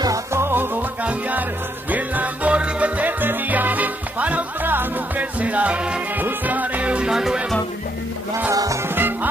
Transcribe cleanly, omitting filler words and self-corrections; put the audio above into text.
Todo va a cambiar y el amor que te tenía para otra mujer será. Buscaré una nueva vida.